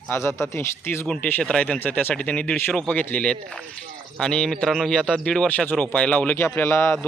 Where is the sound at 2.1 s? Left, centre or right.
Left.